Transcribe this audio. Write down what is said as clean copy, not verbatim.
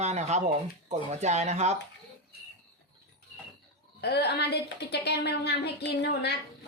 มาหน่อยครับผม กดหัวใจนะครับ เออเอามาเดี๋ยวจะแกงแมวงามให้กินโน่นนะ